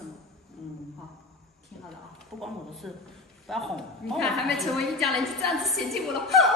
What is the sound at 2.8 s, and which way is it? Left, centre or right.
Speech, centre.